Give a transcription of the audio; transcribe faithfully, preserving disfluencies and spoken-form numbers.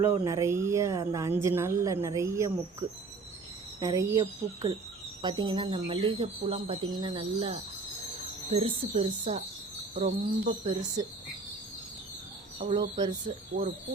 அவ்வளோ நிறைய அந்த அஞ்சு நாளில் நிறைய மொக்கு, நிறைய பூக்கள். பார்த்திங்கன்னா அந்த மல்லிகைப்பூலாம் பார்த்திங்கன்னா நல்லா பெருசு பெருசாக, ரொம்ப பெருசு, அவ்வளோ பெருசு ஒரு பூ.